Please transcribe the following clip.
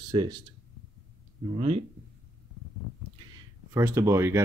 Assist. All right. First of all, you got